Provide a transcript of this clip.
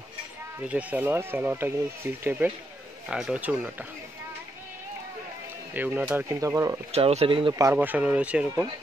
এটা হচ্ছে সালোয়ার, সালোয়ারটা কিন্তু সিল্ক টাইপের। আর এটা হচ্ছে ওড়নাটা। এই ওড়নাটার কিন্তু আবার চারো সাইডে কিন্তু পার বসানো রয়েছে এরকম।